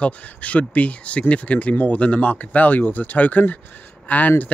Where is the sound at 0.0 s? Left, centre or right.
Left.